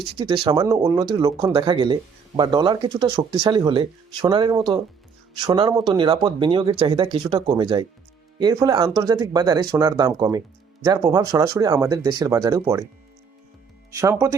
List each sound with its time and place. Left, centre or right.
0.2 s speech: centre
13.9 s speech: centre